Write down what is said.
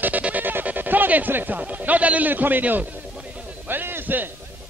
Come again, selector. Now that little come in here. What is it?